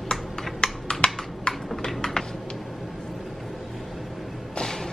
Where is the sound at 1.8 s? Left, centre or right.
Centre.